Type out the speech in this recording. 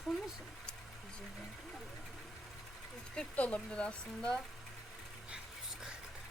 Olmasın? 140 da olabilir aslında. 140.